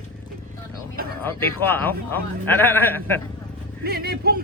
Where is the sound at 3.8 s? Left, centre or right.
Right.